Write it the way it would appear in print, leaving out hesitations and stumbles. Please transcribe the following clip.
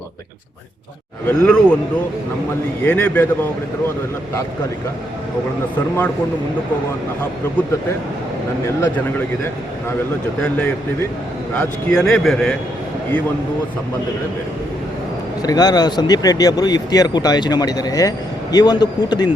ಅಂತ ಕೆಲಸ ಮಾಡಿ. ನಾವೆಲ್ಲರೂ ಒಂದು. ನಮ್ಮಲ್ಲಿ ಏನೇ ಭೇದ ಭಾವಗಳಿದ್ದರೂ ಅದೆಲ್ಲ ತಾತ್ಕಾಲಿಕ. ಅವುಗಳನ್ನು ಸರಿ ಮಾಡಿಕೊಂಡು ಮುಂದಕ್ಕೆ ಹೋಗುವಂತಹ ಪ್ರಬುದ್ಧತೆ ನನ್ನೆಲ್ಲ ಜನಗಳಿಗಿದೆ. ನಾವೆಲ್ಲ ಜೊತೆಯಲ್ಲೇ ಇರ್ತೀವಿ. ರಾಜಕೀಯನೇ ಬೇರೆ, ಈ ಒಂದು ಸಂಬಂಧಗಳೇ ಬೇರೆ. ಸರ್, ಈಗ ಸಂದೀಪ್ ರೆಡ್ಡಿ ಅವರು ಇಫ್ತಿಯಾರ್ ಕೂಟ ಆಯೋಜನೆ ಮಾಡಿದ್ದಾರೆ. ಈ ಒಂದು ಕೂಟದಿಂದ.